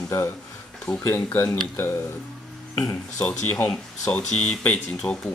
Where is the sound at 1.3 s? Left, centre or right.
Left.